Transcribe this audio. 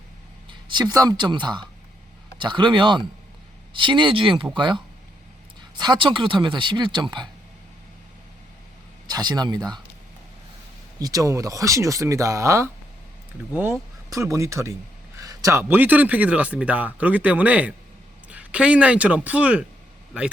13.4. 자, 그러면 시내 주행 볼까요? 4000km 타면서 11.8. 자신합니다. 2.5보다 훨씬 좋습니다. 그리고 full 모니터링. 자, 모니터링 팩이 들어갔습니다. 그렇기 때문에 K9처럼 full light.